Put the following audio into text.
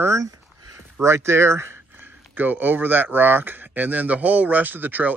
Turn right there, go over that rock, and then the whole rest of the trail